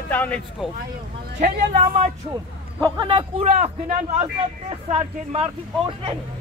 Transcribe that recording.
Անեծքով։ Չեն էլ ամաչում։ Փոխանակ ուրախ գնան ազատ տեղ սարքեն, մարդիկ օրհնեն։